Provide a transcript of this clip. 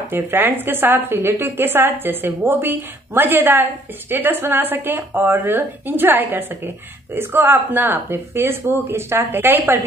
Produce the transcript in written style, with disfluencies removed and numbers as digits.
अपने फ्रेंड्स के साथ, रिलेटिव के साथ, जैसे वो भी मजेदार स्टेटस बना सकें और एंजॉय कर सकें। तो इसको आप ना अपने फेसबुक, इंस्टा कहीं पर भी।